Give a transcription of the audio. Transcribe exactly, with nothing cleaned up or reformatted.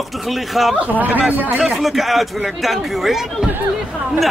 Prachtige lichaam en mijn voortreffelijke uiterlijk. Dank u hoor. Lichaam. Nou.